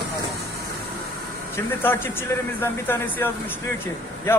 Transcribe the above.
Şimdi takipçilerimizden bir tanesi yazmış, diyor ki ya.